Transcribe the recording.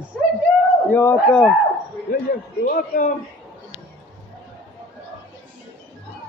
Thank you. You're welcome. You're welcome.